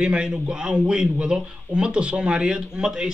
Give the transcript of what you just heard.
Dareemaya inuu go-aan weyn wado ummadda Soomaaliyeed, ummad ay.